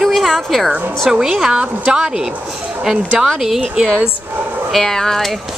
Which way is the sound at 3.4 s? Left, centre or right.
Centre.